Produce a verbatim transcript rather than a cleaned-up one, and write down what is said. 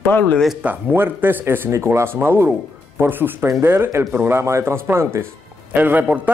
Culpable de estas muertes es Nicolás Maduro, por suspender el programa de trasplantes. El reportaje.